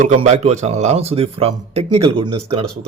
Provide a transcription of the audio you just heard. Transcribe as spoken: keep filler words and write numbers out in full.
Welcome back to our channel. ನಾನು Sudeep from technical goodness Kannada.